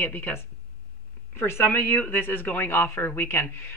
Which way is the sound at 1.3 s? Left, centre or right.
Left.